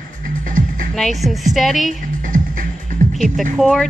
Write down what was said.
Nice and steady. Keep the core